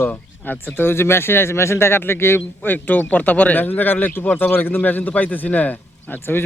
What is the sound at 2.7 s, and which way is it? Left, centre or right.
Speech, left.